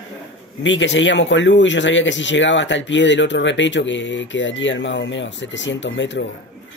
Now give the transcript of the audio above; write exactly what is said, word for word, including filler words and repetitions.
Vi que seguíamos con luz y yo sabía que si llegaba hasta el pie del otro repecho, que quedarían más o menos setecientos metros.